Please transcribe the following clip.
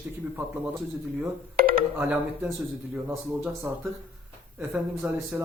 Bir patlamadan söz ediliyor. Alametten söz ediliyor. Nasıl olacaksa artık. Efendimiz Aleyhisselam.